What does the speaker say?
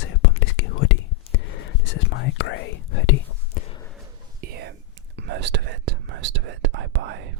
Це по-англійськи hoodie. This is my grey hoodie. Yeah, most of it I buy.